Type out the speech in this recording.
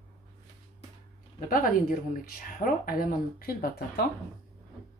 دابا غادي نديرهم يتشحروا على ما نقي البطاطا.